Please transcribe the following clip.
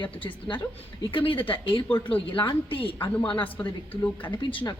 దర్యాప్తు చేస్తున్నారు. ఇక మీదట ఎయిర్పోర్ట్లో ఎలాంటి అనుమానాస్పద వ్యక్తులు కనిపించినా